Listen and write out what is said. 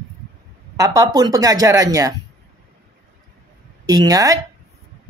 Apapun pengajarannya. Ingat.